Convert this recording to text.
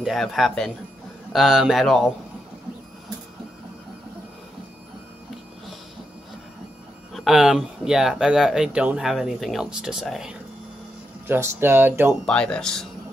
To have happen, at all. Yeah, I don't have anything else to say. Just, don't buy this.